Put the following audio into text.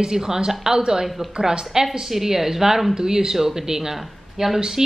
Die gewoon zijn auto heeft bekrast. Even serieus, waarom doe je zulke dingen? Jaloezie?